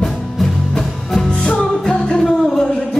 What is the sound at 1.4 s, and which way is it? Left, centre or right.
Music, left.